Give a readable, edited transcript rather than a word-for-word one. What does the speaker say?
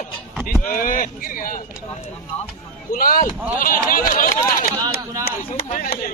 Kunal.